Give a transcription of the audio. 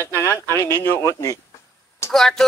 আমি ভিডিও করছি। কত।